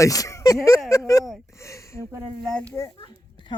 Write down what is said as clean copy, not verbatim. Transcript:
হ্যাঁ, হয়। এরকম করে লাগবে।